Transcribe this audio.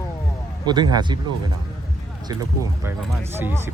บ่ถึง50โลไปน้องเสลภูมิไปประมาณ40